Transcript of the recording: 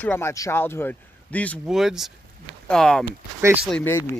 Throughout my childhood, these woods basically made me.